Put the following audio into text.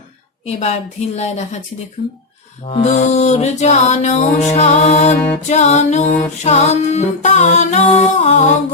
এবার ধিল্লায় দেখাচ্ছি, দেখুন। দুর্জন সজ্জন সন্তান।